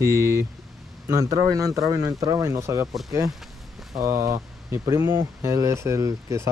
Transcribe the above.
Y no entraba y no entraba y no entraba y no sabía por qué. Mi primo, él es el que sabe.